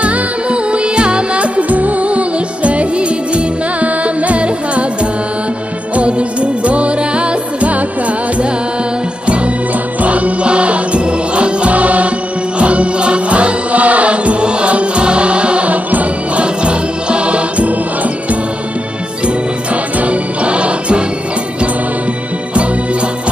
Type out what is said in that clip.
Ya makbul şehidima merhaba, od žubora svakada. Allah, Allah, Allah, Allah, Allah, Allah, Allah, Allah, Subhanallah, Allah.